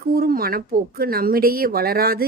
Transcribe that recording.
கூறும் மனப்போக்கு நம்மிடையே வளராது.